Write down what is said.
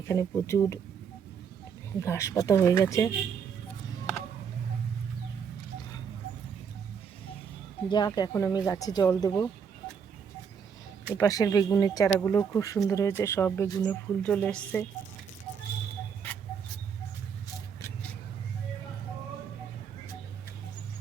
এখানে প্রচুর ঘাস পাতা হয়ে গেছে। যাক, এখন আমি গাছে জল দেব। এপাশের বেগুনের চারাগুলো খুব সুন্দর হয়েছে, সব বেগুনে ফুল চলে এসছে।